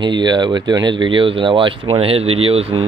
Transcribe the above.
He was doing his videos, and I watched one of his videos, and